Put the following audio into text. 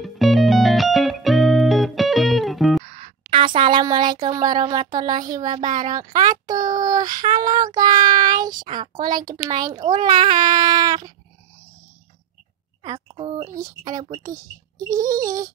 Assalamualaikum warahmatullahi wabarakatuh. Halo guys, aku lagi main ular. Aku, ih, ada putih. Ih.